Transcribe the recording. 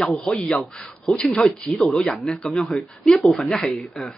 又可以又好清楚去指導到人咧，咁樣去呢一部分咧係。